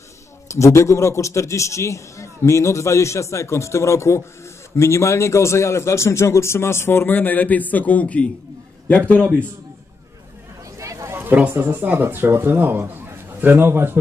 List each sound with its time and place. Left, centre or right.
0.5 s a man's voice: left; by 9.3 s centre
10.8 s a sound: right
11.6 s a man's voice: right